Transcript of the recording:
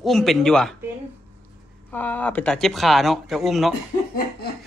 ອຸ້ມເປັນຢູ່ຫວາ? ເປັນ. ເປັນຕາເຈັບຂາເນາະ ເຈົ້າອຸ້ມເນາະ.